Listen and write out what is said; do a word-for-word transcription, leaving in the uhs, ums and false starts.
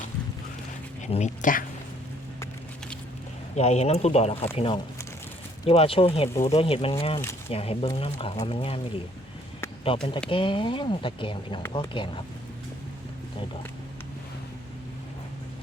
เห็นไหมจ๊ะ อยากเห็นน้ำทุกดอกแล้วครับพี่น้อง อย่าว่าโชว์เห็ดดูด้วยเห็ดมันงาม อยากให้เบิ้งน้ำค่ะว่ามันงามไม่ดี ดอกเป็นตะแกรงตะแกรงพี่น้องพ่อแกงครับ แต่ดอก